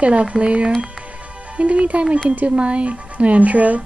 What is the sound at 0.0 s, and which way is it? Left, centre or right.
Speech, right.